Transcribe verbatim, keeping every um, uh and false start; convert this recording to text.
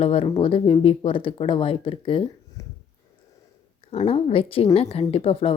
வரும்போது வெம்பி போகிறதுக்கு கூட வாய்ப்பு இருக்குது. ஆனால் வச்சிங்கன்னா கண்டிப்பாக ஃப்ளவர்.